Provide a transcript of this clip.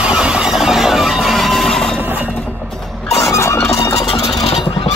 (no speech)